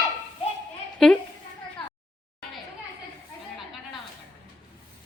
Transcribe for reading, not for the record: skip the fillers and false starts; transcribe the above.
Kannada.